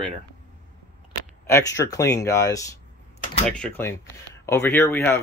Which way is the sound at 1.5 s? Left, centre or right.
Centre.